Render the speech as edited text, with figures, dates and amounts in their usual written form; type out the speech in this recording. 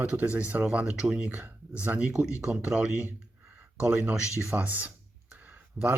Tutaj zainstalowany czujnik zaniku i kontroli kolejności faz.